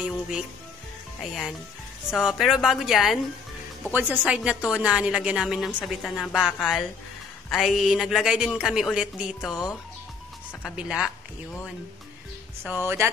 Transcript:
Yung wick. Ayan. So, pero bago dyan, bukod sa side na to na nilagyan namin ng sabitan na bakal, ay naglagay din kami ulit dito sa kabila. Ayun. So,